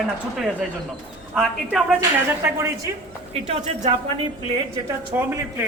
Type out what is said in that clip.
না, ছোট হয়ে যায় জন্য। আর এটা আমরা যে লেজারটা করেছি, এটা হচ্ছে জাপানি প্লেট, যেটা 6 মিলি প্লেট।